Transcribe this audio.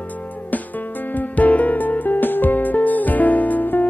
(no speech)